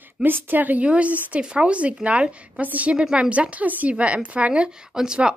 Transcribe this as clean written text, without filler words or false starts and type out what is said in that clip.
Mysteriöses TV-Signal, was ich hier mit meinem SAT-Receiver empfange, und zwar